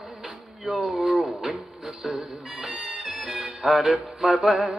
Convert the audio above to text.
Your windowsill. And if my plan.